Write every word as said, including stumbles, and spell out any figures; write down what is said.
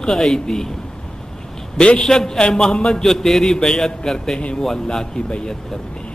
ऐदीहिम, बेशक ए मोहम्मद जो तेरी बैअत करते हैं वो अल्लाह की बैअत करते हैं।